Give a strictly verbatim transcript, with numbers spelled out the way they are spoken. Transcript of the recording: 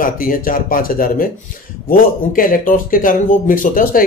आती हैं चार पांच हजार में, वो उनके इलेक्ट्रॉन्स के कारण वो मिक्स होता है, उसका।